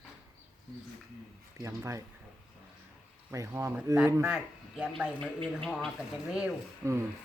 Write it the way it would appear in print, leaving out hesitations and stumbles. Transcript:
เตรียมไว้ ไว้ห่อมื้ออื่น ตัดมาเตรียมใบมื้ออื่นห่อก็จะเร็ว อืม